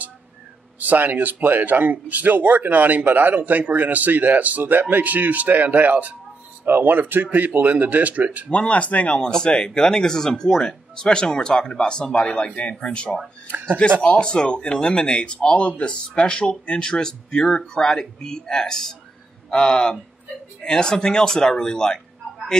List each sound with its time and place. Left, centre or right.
0.7 s speech: right
8.5 s speech: left
9.2 s speech: centre
13.5 s speech: right
14.0 s speech: centre